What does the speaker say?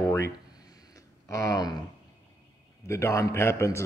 The Don Pepins.